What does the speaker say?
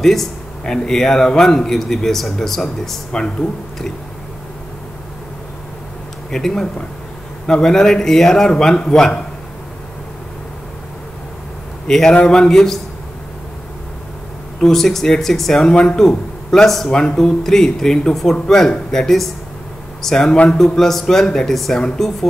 This, and ARR1 gives the base address of this 123. Getting my point? Now when I write ARR1 1, ARR1 gives 2686712 plus 123, 3 into 4 12, that is 712 plus 12, that is 724.